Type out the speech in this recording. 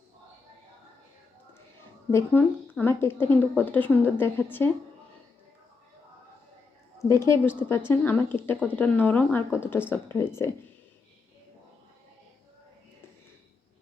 দেখুন আমার কেকটা কিন্তু কতটা সুন্দর দেখাচ্ছে, দেখেই বুঝতে পারছেন আমার কেকটা কতটা নরম আর কতটা সফট হয়েছে।